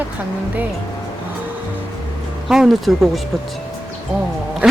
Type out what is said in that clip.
갔는데 화원을 들고 오고 싶었지. 어.